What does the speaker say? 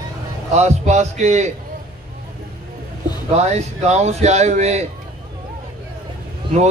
आसपास के गांव से आए हुए।